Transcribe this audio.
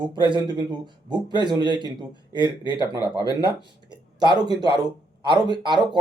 বুক price কিন্তু বুক price অনুযায়ী কিন্তু এর রেট আপনারা পাবেন না, তারও কিন্তু আরও আরও আরও।